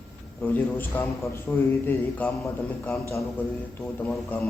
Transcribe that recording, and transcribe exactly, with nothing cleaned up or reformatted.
રોજે રોજ કામ કરશો એ રીતે એ કામમાં તમે કામ ચાલુ કર્યું છે તો તમારું કામ.